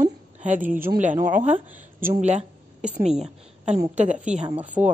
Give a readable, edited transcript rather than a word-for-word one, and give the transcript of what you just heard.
هذه الجملة نوعها جملة اسمية، المبتدأ فيها مرفوع.